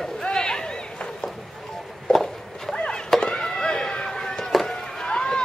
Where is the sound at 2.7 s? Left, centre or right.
Left.